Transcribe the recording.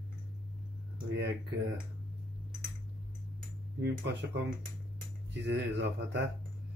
و یک نیم قاشق هم چیز اضافه تر.